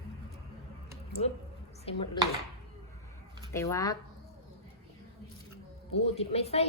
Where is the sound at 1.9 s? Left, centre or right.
Centre.